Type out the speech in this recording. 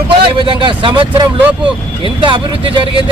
అదేవిధంగా సంవత్సరం లోపు ఎంత అభివృద్ధి జరిగింది.